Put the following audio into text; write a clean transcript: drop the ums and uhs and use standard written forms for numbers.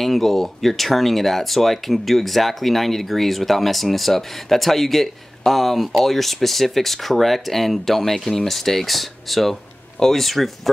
Angle you're turning it at, so I can do exactly 90 degrees without messing this up. That's how you get all your specifics correct and don't make any mistakes. So always